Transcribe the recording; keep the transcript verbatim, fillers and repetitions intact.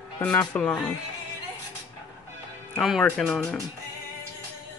But not for long. I'm working on it.